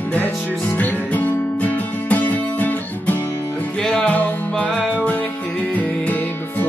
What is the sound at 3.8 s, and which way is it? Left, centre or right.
Music, centre.